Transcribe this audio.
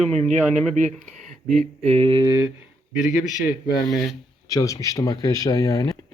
Muyum diye anneme bir şey vermeye çalışmıştım arkadaşlar yani.